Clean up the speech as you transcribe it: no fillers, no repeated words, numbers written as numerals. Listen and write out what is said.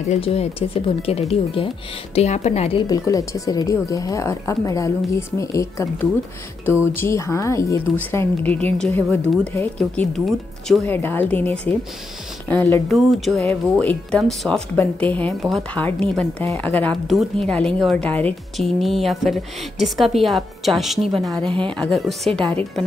नारियल जो है अच्छे से भुन के रेडी हो गया है। तो यहाँ पर नारियल बिल्कुल अच्छे से रेडी हो गया है और अब मैं डालूँगी इसमें 1 कप दूध। तो जी हाँ, ये दूसरा इंग्रेडिएंट जो है वो दूध है, क्योंकि दूध जो है डाल देने से लड्डू जो है वो एकदम सॉफ्ट बनते हैं, बहुत हार्ड नहीं बनता है। अगर आप दूध नहीं डालेंगे और डायरेक्ट चीनी या फिर जिसका भी आप चाशनी बना रहे हैं, अगर उससे डायरेक्ट बना